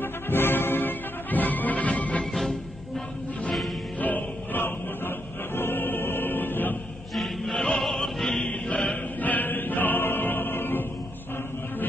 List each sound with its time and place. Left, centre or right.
0.0 s music: left
4.0 s music: left
7.2 s music: centre
7.8 s opera: centre
8.5 s choir: left